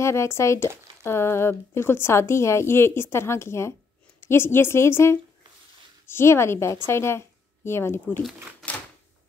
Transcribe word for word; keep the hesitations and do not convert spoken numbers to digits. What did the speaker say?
है back side बिल्कुल सादी है, ये इस तरह की है। ये ये स्लीव्स हैं, ये वाली बैक साइड है, ये वाली पूरी।